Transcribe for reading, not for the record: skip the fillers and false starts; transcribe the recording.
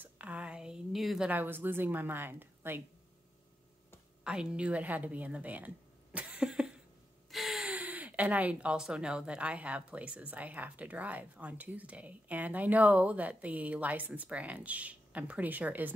I knew that I was losing my mind. Like, I knew it had to be in the van. And I also know that I have places I have to drive on Tuesday. And I know that the license branch, I'm pretty sure, is